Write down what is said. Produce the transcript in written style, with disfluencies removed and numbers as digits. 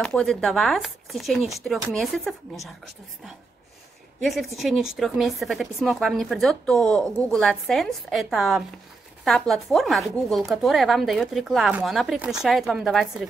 Доходит до вас в течение 4 месяцев. Мне жарко что-то стало. Если в течение 4 месяцев это письмо к вам не придет, то Google AdSense — это та платформа от Google, которая вам дает рекламу. Она прекращает вам давать